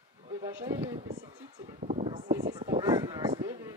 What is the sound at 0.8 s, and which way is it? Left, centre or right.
Speech, centre.